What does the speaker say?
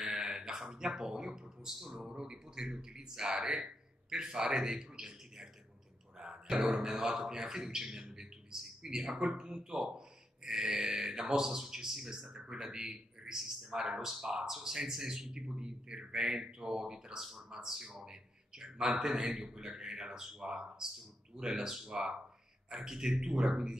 La famiglia Poli, ho proposto loro di poterlo utilizzare per fare dei progetti di arte contemporanea. Loro mi hanno dato piena fiducia e mi hanno detto di sì. Quindi a quel punto la mossa successiva è stata quella di risistemare lo spazio senza nessun tipo di intervento, di trasformazione, cioè mantenendo quella che era la sua struttura e la sua architettura, quindi.